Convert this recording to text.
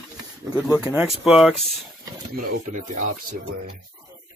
Good looking Xbox. I'm going to open it the opposite way.